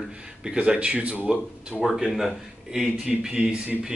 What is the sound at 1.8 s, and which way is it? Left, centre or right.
A man's voice, centre.